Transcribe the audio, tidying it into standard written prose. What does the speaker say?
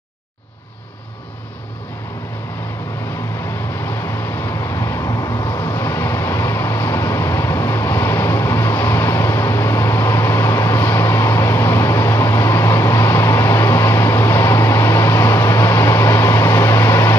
(no speech)